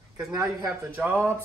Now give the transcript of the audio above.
Because now you have the jobs.